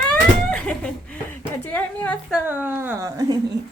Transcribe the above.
가지야 할미 왔어.